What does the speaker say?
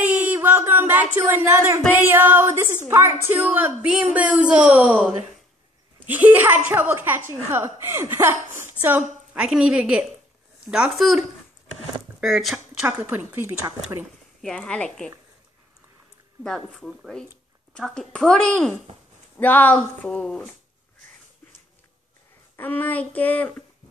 Welcome back to another video. This is part 2 of Bean Boozled. He had trouble catching up. So I can either get dog food or chocolate pudding. Please be chocolate pudding. Yeah, I like it. Dog food, right? Chocolate pudding. Dog food. I might get.